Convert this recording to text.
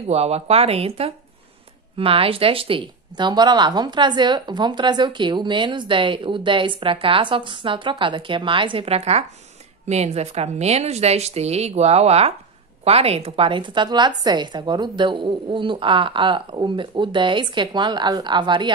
Igual a 40 mais 10t. Então, bora lá. Vamos trazer o quê? O menos 10, o 10 para cá, só com o sinal trocado. Aqui é mais, vem para cá, menos. Vai ficar menos 10t igual a 40. O 40 tá do lado certo. Agora, o 10, que é com a variável.